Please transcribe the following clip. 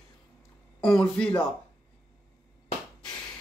Anlvé la.